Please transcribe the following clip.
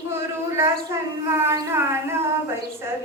गुरुला सन्मानान.